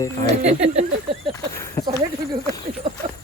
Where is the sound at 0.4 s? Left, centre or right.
Centre.